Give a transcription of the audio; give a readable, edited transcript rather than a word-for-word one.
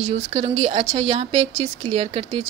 Use करूँगी। अच्छा, यहाँ पे एक चीज़ क्लियर करती।